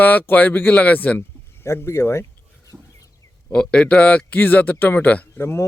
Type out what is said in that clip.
কয় বিঘি লাগাইছেন? 1 বিঘে ভাই। ও, এটা কি জাতের টমেটো? এটা।